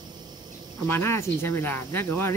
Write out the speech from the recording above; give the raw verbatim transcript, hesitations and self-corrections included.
ประมาณห้านาทีใช้เวลาถ้าเกิดว่า